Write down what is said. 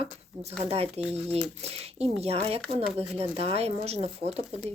Згадайте її ім'я, як вона виглядає, може, на фото подивіться.